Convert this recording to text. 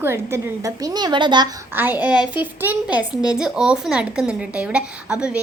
എടുത്തിട്ടുണ്ട്. പിന്നെ ഇവിടെ ദാ 15% ഓഫ് നടക്കുന്നുണ്ട് കേട്ടോ ഇവിടെ. അപ്പോൾ.